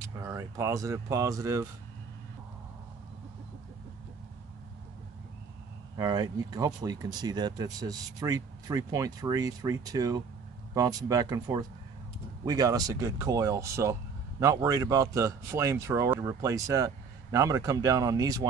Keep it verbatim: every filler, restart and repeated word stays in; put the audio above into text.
All right, positive, positive. All right, you can, hopefully you can see that. That says three, three point three, three two, bouncing back and forth. We got us a good coil, so not worried about the flamethrower to replace that. Now I'm gonna come down on these